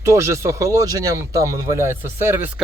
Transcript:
Тоже з охолодженням, там он валяється сервіс.